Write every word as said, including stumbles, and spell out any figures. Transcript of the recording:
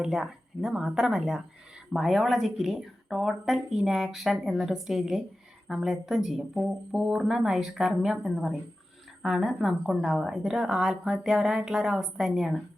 എന്ന് മാത്രമല്ല, biologically total inaction എന്നൊരു സ്റ്റേജിൽ നമ്മൾ എത്തും ചെയ്യും. പൂ പൂർണ്ണ നൈഷ്കർമ്മ്യം എന്ന് പറയും, ആണ് നമുക്കുണ്ടാവുക. ഇതൊരു ആത്മഹത്യാപരമായിട്ടുള്ള ഒരു അവസ്ഥ തന്നെയാണ്.